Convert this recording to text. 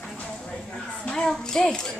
Smile. Big.